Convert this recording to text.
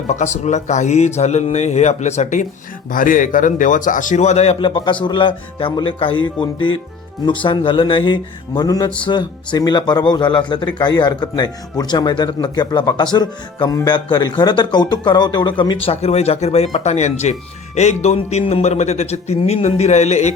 बकासूरला काही झालं नाही हे आपल्यासाठी भारी आहे, कारण देवाचा आशीर्वाद आहे आपल्या बकासूरला, त्यामुळे काही कोणती नुकसान झालं नाही. म्हणूनच सेमीला पराभव झाला असला तरी काही हरकत नाही, पुढच्या मैदानात नक्की आपला बकासूर कमबॅक करेल. खरं तर कौतुक करावं तेवढं कमीच शाकीरभाई जाकीरभाई पठाण यांचे. 1, 2, 3 नंबरमध्ये त्याचे तिन्ही नंदी राहिले. एक.